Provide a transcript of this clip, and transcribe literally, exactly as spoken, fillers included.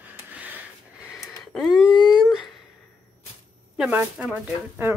Um, never mind. I'm not doing it. I don't.